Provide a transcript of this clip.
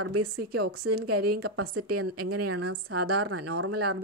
RBCക്ക് oxygen carrying capacity എങ്ങനെയാണ്? സാധാരണ normal.